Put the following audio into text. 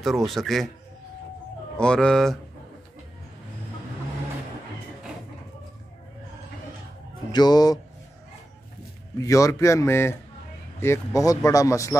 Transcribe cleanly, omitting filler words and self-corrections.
हो सके। और जो यूरोपियन में एक बहुत बड़ा मसला।